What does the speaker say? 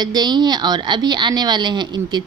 गई हैं और अभी आने वाले हैं इनके।